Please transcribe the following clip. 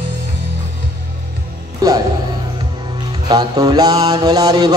Kantulan, wala rebound.